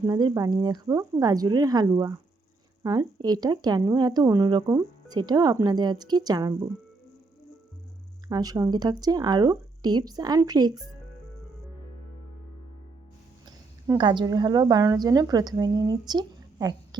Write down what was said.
আপনাদের বানিয়ে দেখাবো গাজরের হালুয়া। আর এটা কেন এত অন্যরকম সেটাও আপনাদের আজকে জানাবো। আর সঙ্গে থাকছে আরও tips and tricks. গাজরের হালুয়া বানানোর জন্য প্রথমে নিয়ে নিচ্ছি 1।